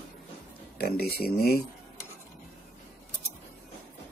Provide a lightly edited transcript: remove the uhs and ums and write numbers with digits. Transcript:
Dan di sini.